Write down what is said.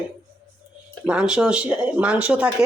মাংস মাংস থাকে।